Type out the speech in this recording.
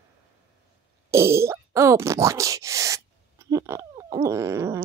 Oh.